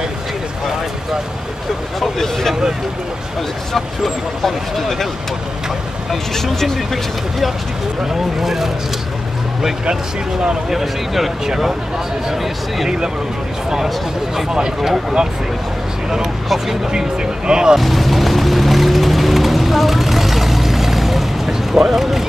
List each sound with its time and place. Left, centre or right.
2.0 s speech: centre
3.7 s speech: centre
6.3 s speech: centre
10.7 s speech: centre
14.8 s speech: centre
16.4 s speech: centre
16.9 s speech: centre
17.7 s vehicle: centre